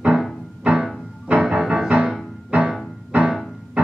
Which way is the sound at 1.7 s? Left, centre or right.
Right.